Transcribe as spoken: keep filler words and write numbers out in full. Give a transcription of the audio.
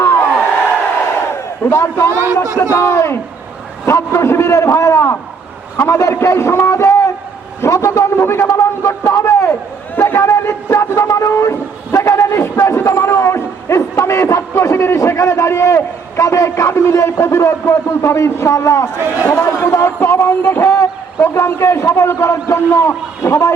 উদারত আহ্বান রাখতে চাই, ছাত্র শিবিরের ভাইরা, আমাদেরকে এই সমাজে সচেতন ভূমিকা পালন করতে হবে। যেখানে নির্যাতিত মানুষ, যেখানে নিষ্পেষিত মানুষ, ইসলামী ছাত্র শিবির সেখানে দাঁড়িয়ে কাঁধে কাঁধ মিলিয়ে প্রতিরোধ করে তুলতে হবে ইনশাআল্লাহ। সবাইকে উদারত আহ্বান রেখে প্রোগ্রামকে সফল করার জন্য সবাই।